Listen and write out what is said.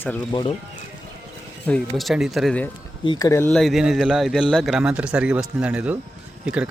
Sir board. Bus stand ಈ ಥರ ಇದೆ. ಈ ಕಡೆ ಎಲ್ಲ ಇದೇನಿದೆಯಲ್ಲ, ಇದೆಲ್ಲ ಗ್ರಾಮಾಂತರ ಸಾರಿಗೆ ಬಸ್ ನಿಲ್ದಾಣ ಇದು. ಈ ಕಡೆ.